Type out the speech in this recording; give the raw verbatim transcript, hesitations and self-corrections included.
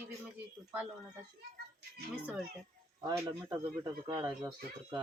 बी म्हणजे पालवणात अशी मिसळतात. आयला मिठाचं बिठाचं काढायचं असलं तर का.